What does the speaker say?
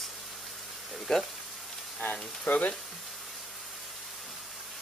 There we go. And probe it.